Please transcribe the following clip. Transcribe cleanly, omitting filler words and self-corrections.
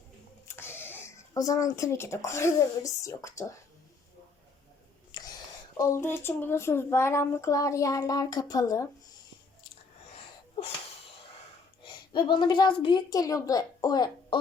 O zaman tabii ki de koronavirüs yoktu. Olduğu için biliyorsunuz bayramlıklar, yerler kapalı. Uf. Ve bana biraz büyük geliyordu o.